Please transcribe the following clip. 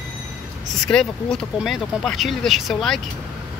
Se inscreva, curta, comenta, compartilhe, deixe seu like.